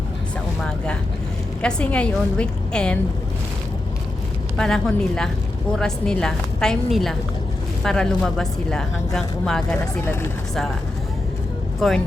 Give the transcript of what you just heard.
Sa umaga. Kasi ngayon, weekend, panahon nila, oras nila, time nila para lumabas sila hanggang umaga na sila dito sa Corniche.